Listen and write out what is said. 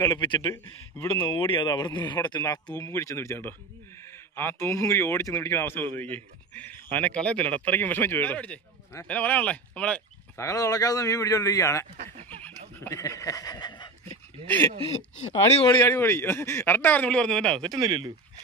കളിപ്പിച്ചിട്ട് ഇവിടുന്ന് ഓടി അത് അവിടുന്ന് അവിടെ ചെന്ന് ആ തൂമ്പും കൂടി ചെന്ന് പിടിച്ചാ കേട്ടോ. ആ തൂമ്പും കൂടി ഓടിച്ചെന്ന് പിടിക്കുന്ന അവസ്ഥ നോക്കി. അതിനെ കളയത്തില്ല, അത്രയ്ക്കും വിഷമിച്ചു പോയി കേട്ടോ. എന്നാ പറയാനുള്ളേ നമ്മളെ സകല തുളയ്ക്കാതെ മീൻ പിടിച്ചോണ്ടിരിക്കുകയാണ്. അടിപൊളി അടിപൊളി. കറക്റ്റാ പറഞ്ഞു, പുള്ളി പറഞ്ഞു കേട്ടോ, തെറ്റൊന്നുമില്ലല്ലോ.